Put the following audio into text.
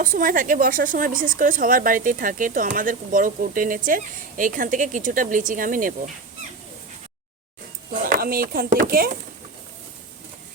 সময় থাকে, বর্ষার সময় বিশেষ করে সবার বাড়িতেই থাকে। তো আমাদের বড় কৌটো এনেছে, এইখান থেকে কিছুটা ব্লিচিং আমি নেব। তো আমি এখান থেকে।